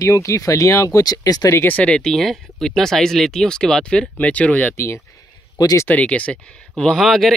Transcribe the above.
की फलियां कुछ इस तरीके से रहती हैं, इतना साइज़ लेती हैं, उसके बाद फिर मैच्योर हो जाती हैं कुछ इस तरीके से। वहाँ अगर